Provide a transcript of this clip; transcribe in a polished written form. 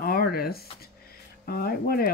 Artist. All right, what else?